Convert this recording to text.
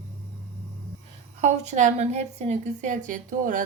Havuçlarımın hepsini güzelce doğradım.